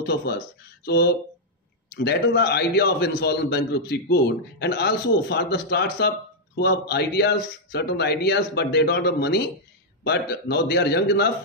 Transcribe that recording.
Of us. So that is the idea of Insolvency Bankruptcy Code. And also for the startup who have ideas, certain ideas, but they don't have money, but now they are young enough.